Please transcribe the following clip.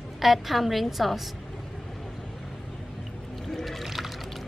Add tamarind sauce.